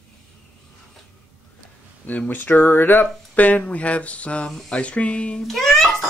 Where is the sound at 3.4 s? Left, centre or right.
Left.